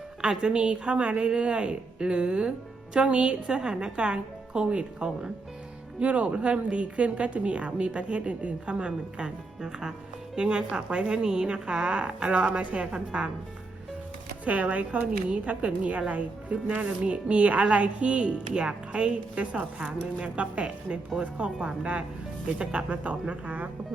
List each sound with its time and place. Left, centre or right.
0.2 s a woman's voice: right
6.0 s speech: right
9.6 s a woman's voice: centre
14.4 s speech: right